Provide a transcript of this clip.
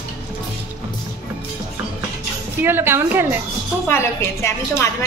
কি হলো, কেমন খেলে? খুব ভালো খেয়েছে। আমি তো মাঝে।